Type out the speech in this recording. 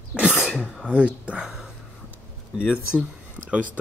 Eita. E esse é o